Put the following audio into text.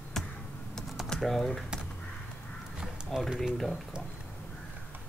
Crowdordering.com.